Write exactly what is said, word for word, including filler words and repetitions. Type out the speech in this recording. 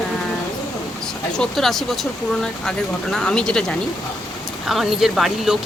সত্তর আশি বছর পুরনো আগের ঘটনা, আমি যেটা জানি, আমার নিজের বাড়ির লোক।